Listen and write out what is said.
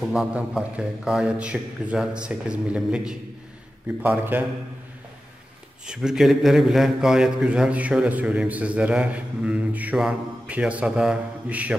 Kullandığım parke gayet şık, güzel, 8 milimlik bir parke. Süpürgelikleri bile gayet güzel. Şöyle söyleyeyim sizlere. Şu an piyasada iş